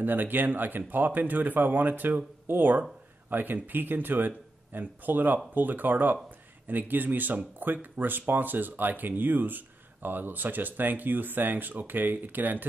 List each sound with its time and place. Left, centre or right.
0.0 s speech: right